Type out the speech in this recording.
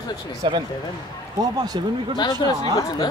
7. Baba, 7 wickets.